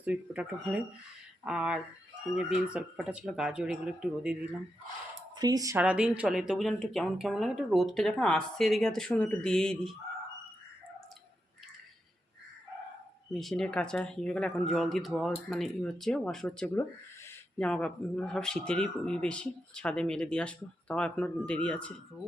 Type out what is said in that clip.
Sweet potato বলে। আর যে beans অল্প কটা ছিল, গাজর, এগুলো একটু রোদে দিলাম। ফ্রিজ সারাদিন চলে, তবু যেন একটু কেমন কেমন লাগে। একটু রোদটা যখন আসছে এদিকে এত সুন্দর, একটু দিয়েই দিই। মেশিনের কাঁচা ইয়ে হয়ে গেলে এখন জল দিয়ে ধোয়া মানে ইয়ে হচ্ছে, ওয়াশ হচ্ছে এগুলো। জামা কাপড়গুলো সব শীতেরই বেশি, ছাদে মেলে দিয়ে আসবো, তাও এখনও দেরি আছে।